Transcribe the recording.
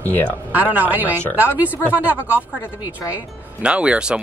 Yeah. I don't know. Anyway, That would be super fun to have a golf cart at the beach, right? Now we are somewhere.